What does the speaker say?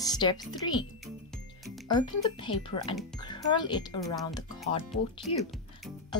Step 3. Open the paper and curl it around the cardboard tube.